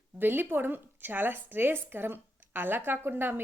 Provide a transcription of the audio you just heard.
వెళ్ళిపోవడం చాలా శ్రేయస్కరం. అలా కాకుండా.